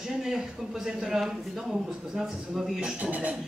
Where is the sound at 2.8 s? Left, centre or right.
Right.